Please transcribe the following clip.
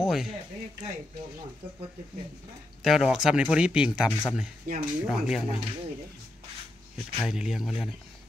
อ้ย แซ่บเห็ดไข่ดอกน้อยก็พอจะแซ่บ แต่ดอกซ้ำนี่พอดีปิ้งตำซ้ำนี่ ยำ พี่น้องเลี้ยงไว้ เลยเด้ เห็ดไข่นี่เลี้ยงไว้แล้วนี่